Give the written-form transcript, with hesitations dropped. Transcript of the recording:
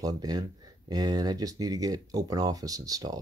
Plugged in, and I just need to get OpenOffice installed.